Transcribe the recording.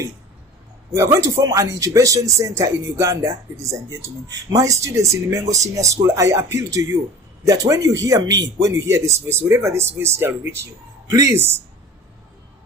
We are going to form an incubation center in Uganda, ladies and gentlemen. My students in Mengo Senior School, I appeal to you that when you hear me, when you hear this voice, wherever this voice shall reach you, please.